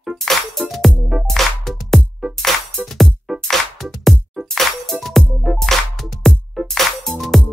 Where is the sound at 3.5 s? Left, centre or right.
Centre.